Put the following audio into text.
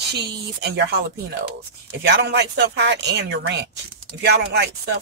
Cheese, and your jalapenos. If y'all don't like stuff hot, and your ranch. If y'all don't like stuff